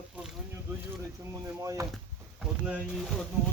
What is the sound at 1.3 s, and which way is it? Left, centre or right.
Speech, right.